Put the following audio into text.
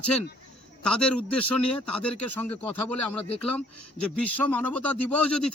আছেন তাদের উদ্দেশ্য নিয়ে তাদেরকে সঙ্গে কথা বলে আমরা দেখলাম যে বিশ্ব মানবতা দিবস যদি।